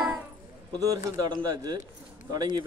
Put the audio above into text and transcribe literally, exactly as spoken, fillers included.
புது வருஷம் தொடர்ந்தாச்சு. தொடங்கி.